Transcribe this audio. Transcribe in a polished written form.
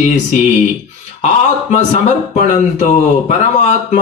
చేసి ఆత్మ సమర్పణంతో పరమాత్మ.